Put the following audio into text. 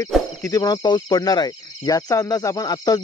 किती प्रमाणात पाऊस पडणार आहे याचा अंदाज आपण आत्ताच.